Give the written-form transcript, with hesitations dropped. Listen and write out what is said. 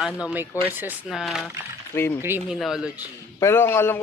Ano, may courses na criminology. Pero ang alam